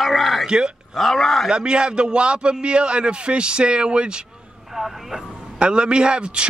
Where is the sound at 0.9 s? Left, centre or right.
Centre.